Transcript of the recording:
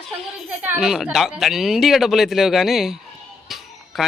దండిగా డబ్బులు అయితే లేవు కానీ.